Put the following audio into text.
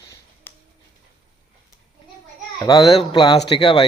എടാ, അത് പ്ലാസ്റ്റിക്കാ.